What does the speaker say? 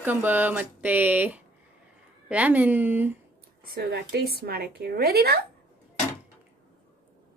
Cucumber ಮತ್ತು lemon. So ಈಗ taste ಮಾಡೋಕ್ಕೆ ರೆಡಿನಾ?